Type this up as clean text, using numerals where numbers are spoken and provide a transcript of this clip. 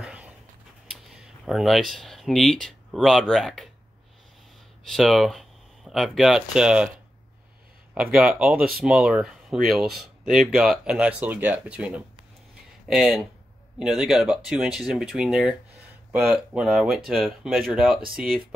Our nice, neat rod rack. So I've got all the smaller reels. They've got a nice little gap between them, and you know, they got about 2 inches in between there. But when I went to measure it out to see if